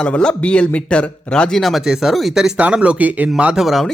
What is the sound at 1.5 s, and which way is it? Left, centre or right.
Speech, centre.